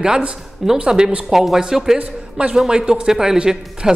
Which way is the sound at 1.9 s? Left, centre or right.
Right.